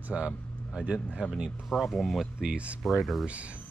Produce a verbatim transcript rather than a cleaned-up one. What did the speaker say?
Um, I didn't have any problem with the spreaders.